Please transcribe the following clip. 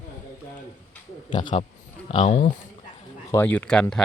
นะครับ เอา ขอหยุดการถ่าย